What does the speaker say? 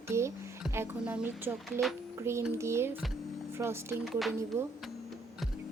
দিয়ে এখন আমি চকলেট ক্রিম দিয়ে ফ্রস্টিং করে নিব।